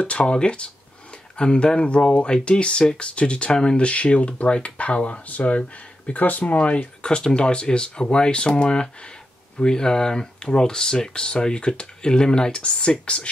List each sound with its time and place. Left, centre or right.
0.0 s speech: left
6.0 s speech: left